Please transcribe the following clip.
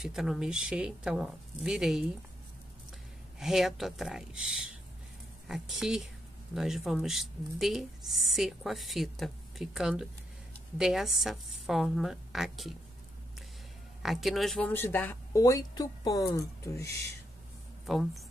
Fita não mexer, então, ó, virei reto atrás. Aqui, nós vamos descer com a fita, ficando dessa forma aqui. Aqui, nós vamos dar 8 pontos. Vamos